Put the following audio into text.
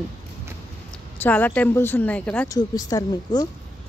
చాలా టెంపుల్స్ ఉన్నాయి ఇక్కడ, చూపిస్తాను మీకు.